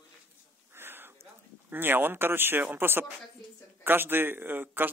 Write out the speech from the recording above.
Не, он, короче, он просто каждый.